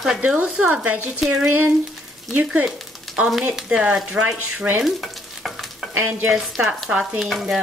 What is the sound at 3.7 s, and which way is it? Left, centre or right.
Speech, centre.